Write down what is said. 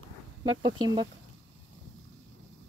Bak bakayım bak.